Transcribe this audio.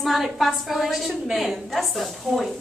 Osmotic phosphorylation, man, that's the point.